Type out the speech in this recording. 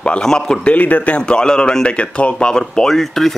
हम आपको डेली देते हैं ब्रॉयलर और अंडे के थोक भाव और पोल्ट्री से।